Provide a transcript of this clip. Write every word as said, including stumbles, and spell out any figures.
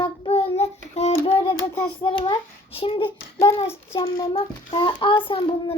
Bak böyle e, böyle de taşları var. Şimdi ben açacağım Memo. E, al sen bunları.